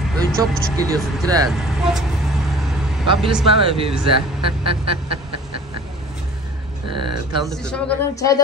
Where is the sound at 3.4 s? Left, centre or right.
Centre.